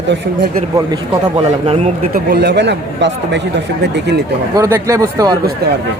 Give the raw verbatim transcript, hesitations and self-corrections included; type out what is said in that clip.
দর্শক ভাইদের বল, বেশি কথা বলা লাগবে না, আর মুখ দিয়ে তো বললে হবে না, বাস্তব বেশি দর্শক ভাই দেখে নিতে হবে। গরু দেখলেই বুঝতে পারবে। বুঝতে পারবে।